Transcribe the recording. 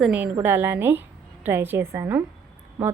So నేను కూడా అలానే ట్రై చేశాను.